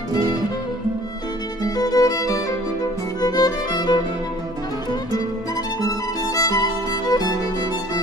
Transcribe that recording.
(no speech)